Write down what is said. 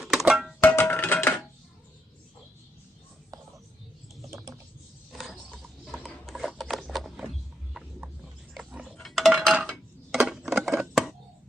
(no speech)